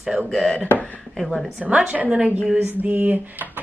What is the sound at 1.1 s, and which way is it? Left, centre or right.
Speech, centre.